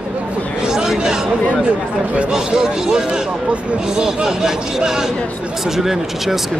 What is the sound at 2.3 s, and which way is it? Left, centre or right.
Speech, centre.